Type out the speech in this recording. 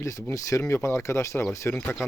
Bilirsiniz bunu serum yapan arkadaşlar var. Serum takan.